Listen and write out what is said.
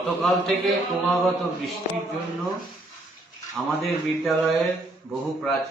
গতকাল থেকে ক্রমাগত বৃষ্টির জন্য আমাদের বিদ্যালয়ের বহু প্রাচীন।